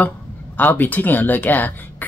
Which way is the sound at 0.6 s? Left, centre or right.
Left.